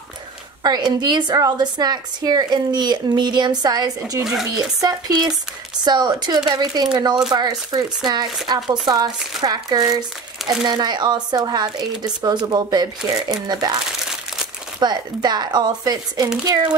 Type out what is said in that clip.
Alright, and these are all the snacks here in the medium-sized Jujube set piece. So two of everything, granola bars, fruit snacks, applesauce, crackers, and then I also have a disposable bib here in the back. But that all fits in here.